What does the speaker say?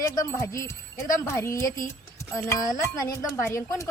एकदम भाजी एकदम भारी येते आणि लसणाने एकदम भारी. आणि कोण.